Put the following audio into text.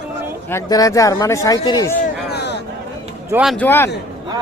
1-1.5 হাজার মানে 37। জোয়ান জোয়ান।